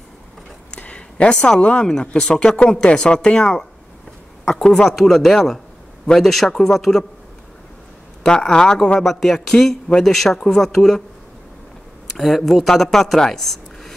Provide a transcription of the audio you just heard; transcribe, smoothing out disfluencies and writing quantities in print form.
Essa lâmina, pessoal, o que acontece? Ela tem a curvatura dela, vai deixar a curvatura, tá? A água vai bater aqui, vai deixar a curvatura voltada para trás.